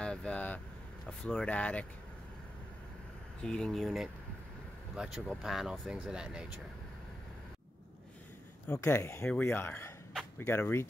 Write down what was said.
Have a floored attic, heating unit, electrical panel, things of that nature. Okay, here we are. We got a